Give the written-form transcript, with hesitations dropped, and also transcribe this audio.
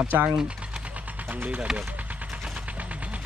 Trang Tăng đi là được.